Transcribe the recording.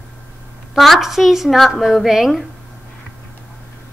Foxy's not moving.